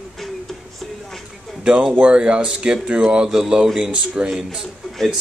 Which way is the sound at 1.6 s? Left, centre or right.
Centre.